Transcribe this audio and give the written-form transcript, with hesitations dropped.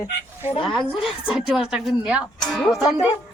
একজনে চারটে পাঁচটা করে নেও প্রথম দিন।